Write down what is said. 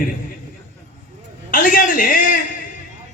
ಅಲಿಗಾಡಲಿ.